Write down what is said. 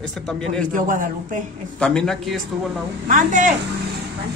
Este también es, Mi tío Guadalupe. También aquí estuvo en la U. ¡Mande!